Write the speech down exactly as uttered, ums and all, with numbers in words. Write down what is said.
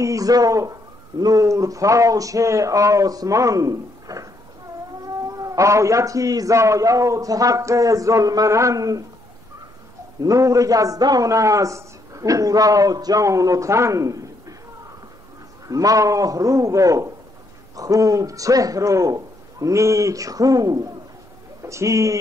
و نورپاش آسمان. آیتی ز آیات حق ذوالمنن، نور یزدان است او را جان و تن. ماهرو و خوب چهر و نیک خو.